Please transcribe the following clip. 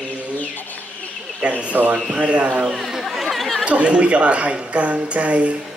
ดังสอนพระราม เจ้าคุยกับใคร กลางใจ